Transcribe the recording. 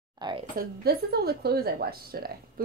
Alright, so this is all the clothes I washed today.